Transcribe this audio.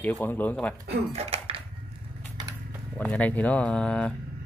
Chịu còn năng lượng các bạn. Quanh ở đây thì nó.